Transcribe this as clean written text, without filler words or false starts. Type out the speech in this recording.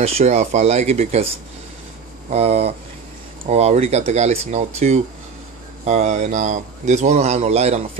Not sure if I like it because I already got the Galaxy Note 2, and this one don't have no light on the